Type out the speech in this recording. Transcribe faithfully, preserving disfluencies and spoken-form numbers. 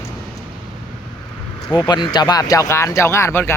ผู้เป็นเจ้าภาพเจ้าการเจ้างานเพิ่นก็